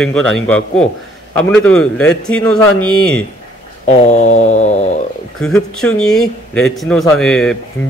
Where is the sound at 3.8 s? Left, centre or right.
Left.